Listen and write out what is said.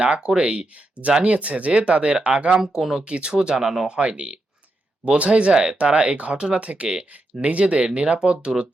না করেই জানিয়েছে যে তাদের আগাম কোনো কিছু জানানো হয়নি। বোঝাই যায় তারা এই ঘটনা থেকে নিজেদের নিরাপদ দূরত্ব।